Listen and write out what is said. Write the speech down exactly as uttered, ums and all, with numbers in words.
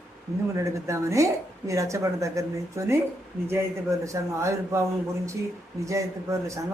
ముందుకు నడిపిద్దామని ఈ రచ్చబండ దగ్గర నిల్చొని నిజాయితీ పరుల సంఘం ఆవిర్భావం గురించి, నిజాయితీ పరుల సంఘం.